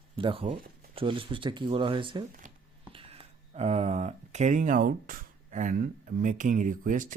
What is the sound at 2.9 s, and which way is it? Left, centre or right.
A man's voice, right.